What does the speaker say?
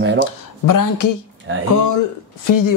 Meelo. Prank call video.